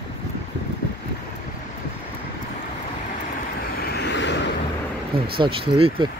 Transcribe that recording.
Evo sad ćete vidjeti.